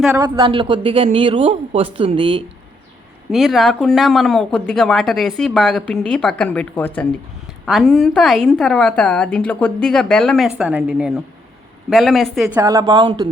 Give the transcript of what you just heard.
తర్వాత దాంట్లో కొద్దిగా నీరు వస్తుంది. నీరు రాకుండా మనము కొద్దిగా వాటర్ వేసి బాగా పిండి పక్కన పెట్టుకోవచ్చండి. అంతా అయిన తర్వాత దీంట్లో కొద్దిగా బెల్లం వేస్తానండి నేను. బెల్లం వేస్తే చాలా బాగుంటుంది.